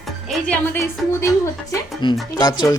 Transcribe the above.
এই যে আমাদের স্মুদিং হচ্ছে, কাজ চলছে।